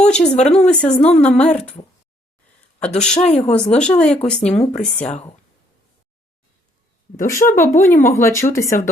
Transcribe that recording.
Очі звернулися знов на мертву, а душа його зложила якусь німу присягу. Душа бабуні могла чутися в